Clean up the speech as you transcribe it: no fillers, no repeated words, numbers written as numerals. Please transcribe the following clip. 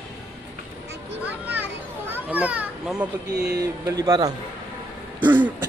Mama pergi beli barang.